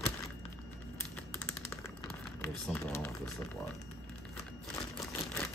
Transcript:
There's something wrong with this Ziploc.